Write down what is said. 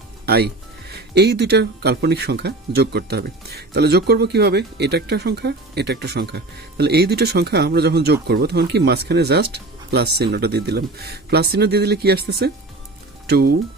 I, এই দুইটার কাল্পনিক সংখ্যা যোগ করতে হবে। তাহলে যোগ করবো কিভাবে? এটা একটা সংখ্যা, এটা একটা সংখ্যা। তাহলে এই দুইটা সংখ্যা আমরা যখন যোগ করব তখন কি মাঝখানে জাস্ট প্লাস চিহ্নটা দিয়ে দিলাম। প্লাস চিহ্ন দিয়ে দিলে কি আসতেছে? 2।